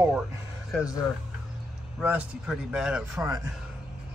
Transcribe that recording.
Because they're rusty pretty bad up front.